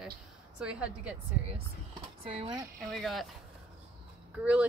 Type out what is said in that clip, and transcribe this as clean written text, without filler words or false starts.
So we had to get serious. So we went and we got Gorilla.